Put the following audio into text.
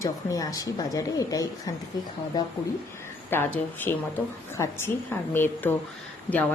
যখনই আসি বাজারে এটাই এখান থেকেই খাওয়া দাওয়া করি। তা আজও সেই মতো খাচ্ছি। আর মেয়ের তো যাওয়া।